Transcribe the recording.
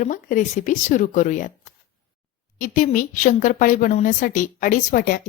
मग रेसिपी सुरू करूयात. इथे मी शंकरपाळी बनवण्यासाठी 2.5 वाट्या.